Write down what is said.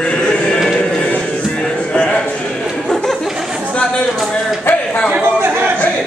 It's not Native American. Hey, how Give him the hatchet!